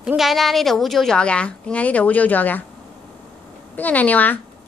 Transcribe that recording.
點解咧？呢度污糟咗嘅？點解呢度污糟咗嘅？邊個尿尿啊？